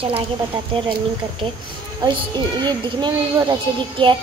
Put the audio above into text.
चला के बताते हैं रनिंग करके। और ये दिखने में भी बहुत अच्छी दिखती है।